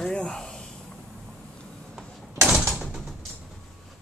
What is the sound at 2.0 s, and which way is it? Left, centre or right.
Mechanisms, centre.